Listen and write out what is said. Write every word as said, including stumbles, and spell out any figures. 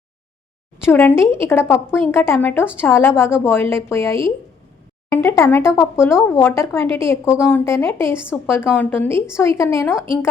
చూడండి, ఇక్కడ పప్పు ఇంకా టమాటోస్ చాలా బాగా బాయిల్డ్ అయిపోయాయి. అంటే టమాటో పప్పులో వాటర్ క్వాంటిటీ ఎక్కువగా ఉంటేనే టేస్ట్ సూపర్గా ఉంటుంది. సో ఇక నేను ఇంకా.